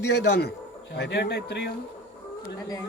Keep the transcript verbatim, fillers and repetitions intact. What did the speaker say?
പുതിയ ഇതാണ്. ആദ്യമായിട്ട് ഇത്രയും. അതെ.